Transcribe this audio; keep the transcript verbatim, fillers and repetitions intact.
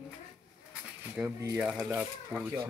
Gambiarra da puta.